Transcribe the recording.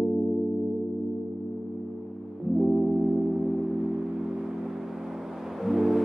(no speech)